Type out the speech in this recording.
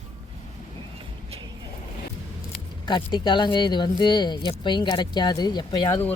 கட்டிக்கிழங்கு இது வந்து எப்பயும் கிடைக்காது, எப்பயாவது.